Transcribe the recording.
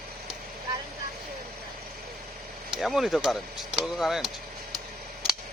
এমনই তো কারেন্ট, তো কারেন্ট।